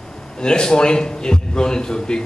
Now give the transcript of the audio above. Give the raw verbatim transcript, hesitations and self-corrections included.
And the next morning, it had grown into a big